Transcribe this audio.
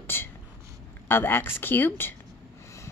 Of x cubed.